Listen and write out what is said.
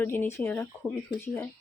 জিনিসে ওরা খুবই খুশি হয়।